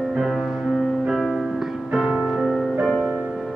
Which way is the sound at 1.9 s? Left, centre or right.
Right.